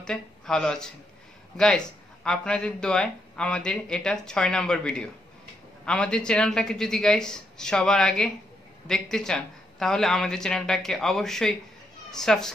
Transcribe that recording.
ভালো আছেন। গাইস, আপনাদের দোয়ায় আমাদের এটা 6 নম্বর ভিডিও। আমাদের চ্যানেলটাকে যদি গাইস সবার আগে দেখতে চান তাহলে আমাদের চ্যানেলটাকে অবশ্যই সাবস্ক্রাইব।